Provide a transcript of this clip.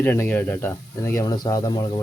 ഉണ്ടെങ്കിൽ ഇടാം കേട്ടോ. അല്ലെങ്കിൽ നമ്മൾ സാധാ മുളക്.